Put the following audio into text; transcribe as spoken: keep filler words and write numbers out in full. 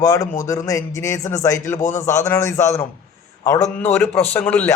ഒരുപാട് മുതിർന്ന എഞ്ചിനീയേഴ്സിന്റെ സൈറ്റിൽ പോകുന്ന സാധനമാണ് ഈ സാധനം. അവിടെ ഒന്നും ഒരു പ്രശ്നങ്ങളുമില്ല.